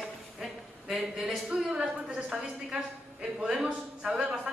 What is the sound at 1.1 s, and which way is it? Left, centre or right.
A woman's voice, centre.